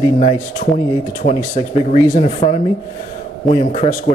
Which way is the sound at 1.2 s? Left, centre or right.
Left.